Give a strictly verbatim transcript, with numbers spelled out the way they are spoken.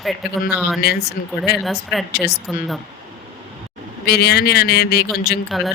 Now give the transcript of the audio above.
పెట్టుకున్న ఆనియన్స్ని కూడా ఇలా స్ప్రెడ్ చేసుకుందాం. బిర్యానీ అనేది కొంచెం కలర్.